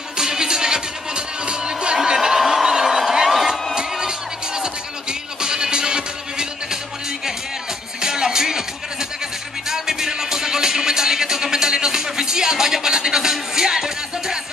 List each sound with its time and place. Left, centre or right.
0.2 s music: centre
2.1 s a sound: centre
5.4 s music: centre
8.0 s music: centre
9.7 s music: centre